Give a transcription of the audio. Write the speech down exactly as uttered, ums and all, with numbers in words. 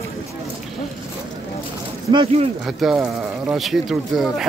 حتى رشيد.